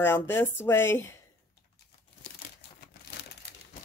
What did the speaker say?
Around this way.